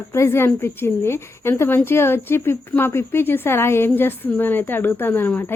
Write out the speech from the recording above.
సర్ప్రైజ్గా అనిపించింది. ఎంత మంచిగా వచ్చి మా పిప్పి చూసారా ఏం చేస్తుందో అని అయితే అడుగుతుంది అనమాట.